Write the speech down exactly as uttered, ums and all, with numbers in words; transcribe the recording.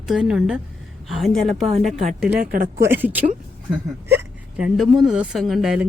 തന്നെ ഉണ്ട്. അവൻ ചിലപ്പോൾ അവന്റെ കട്ടിലേ കിടക്കുമായിരിക്കും. രണ്ട് മൂന്ന് ദിവസം കൊണ്ടായാലും.